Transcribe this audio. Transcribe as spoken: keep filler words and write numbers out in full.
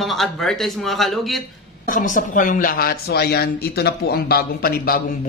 Mga advertise, mga kalugit. Kamusta po kayong lahat? So ayan, ito na po ang bagong panibagong